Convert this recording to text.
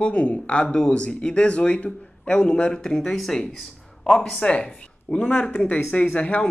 Comum a 12 e 18 é o número 36. Observe, o número 36 é realmente